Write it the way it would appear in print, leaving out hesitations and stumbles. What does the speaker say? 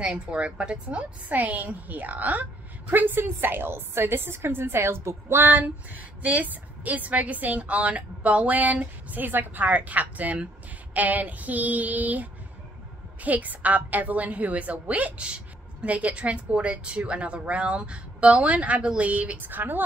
Name for it, but it's not saying here. Crimson Sails. So this is Crimson Sails book 1. This is focusing on Bowen. So he's like a pirate captain, and he picks up Evelyn, who is a witch. They get transported to another realm. Bowen, I believe, it's kind of